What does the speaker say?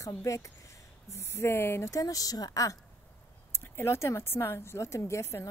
מחבק ונותן השראה. לוטם עצמה, לוטם גפן.